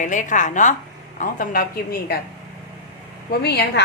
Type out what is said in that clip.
เลยค่ะเนาะเอาสำหรับคลิปนี้ก็ บ่มีหยังถาม